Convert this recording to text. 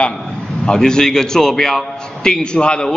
好，就是一个坐标，定出它的。